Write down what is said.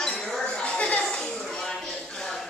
Your copy is mine.